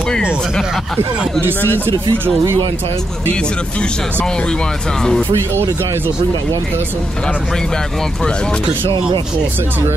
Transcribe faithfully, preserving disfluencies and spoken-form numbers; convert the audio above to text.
Would you see into the future or rewind time? See into the future. I don't rewind time. Free all the guys or bring back one person? I gotta bring back one person. Chrisean Rock or Sexyy Red?